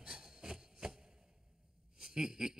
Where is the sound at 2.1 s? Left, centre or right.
Centre.